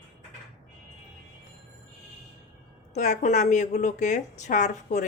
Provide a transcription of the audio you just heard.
তো এখন আমি এগুলোকে সার্ভ করে।